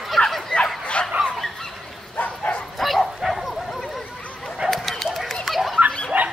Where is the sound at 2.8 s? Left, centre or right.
Centre.